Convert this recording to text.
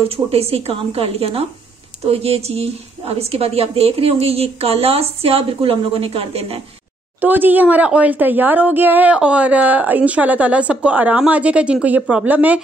और छोटे से ही काम कर लिया ना। तो ये जी अब इसके बाद ये आप देख रहे होंगे ये काला स्याह बिल्कुल हम लोगों ने कर देना है। तो जी ये हमारा ऑयल तैयार हो गया है और इंशाअल्लाह ताला सबको आराम आ जाएगा जिनको ये प्रॉब्लम है।